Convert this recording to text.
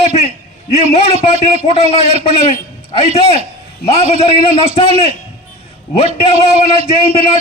ఈ మూడు పార్టీల కూటమిగా ఏర్పడినవి. అయితే మాకు జరిగిన నష్టాన్ని వడ్డే ఓబన్న జయంతి నాడు.